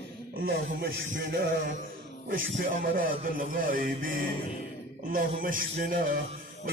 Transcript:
اللهم اشفنا واشف أمراض الغائبين. اللهم اشفنا.